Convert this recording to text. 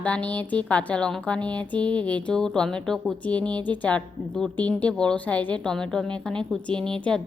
আদা নিয়েছি, কাঁচা লঙ্কা নিয়েছি, কিছু টমেটো কুচিয়ে নিয়েছি, 2-3টে বড় সাইজের টমেটো আমি এখানে কুচিয়ে নিয়েছি, আর।